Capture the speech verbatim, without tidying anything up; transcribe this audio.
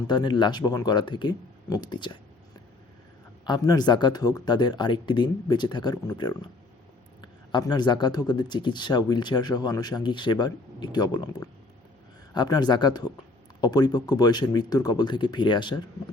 সন্তানের লাশ বহন করা থেকে মুক্তি চায়। আপনার জাকাত হোক তাদের আরেকটি দিন বেঁচে থাকার অনুপ্রেরণা। আপনার জাকাত হোক তাদের চিকিৎসা, হুইলচেয়ার সহ আনুষঙ্গিক সেবার একটি অবলম্বন। আপনার জাকাত হোক অপরিপক্ক বয়সের মৃত্যুর কবল থেকে ফিরে আসার।